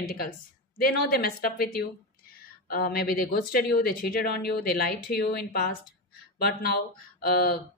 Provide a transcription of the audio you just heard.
Pentacles. They know they messed up with you. Maybe they ghosted you, they cheated on you, they lied to you in past. But now